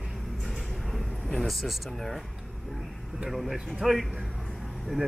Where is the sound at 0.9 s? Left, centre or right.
Centre.